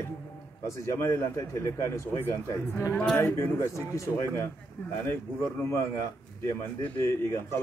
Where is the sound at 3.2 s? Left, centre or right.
Left.